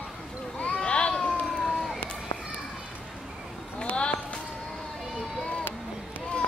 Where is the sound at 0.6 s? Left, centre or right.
Left.